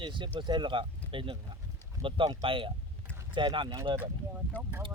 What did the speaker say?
40% แล้วก็ไปนึ่งนะ บ่ต้องไปแช่น้ำหยังเลยบัดนี้ เดี๋ยวต้มเอา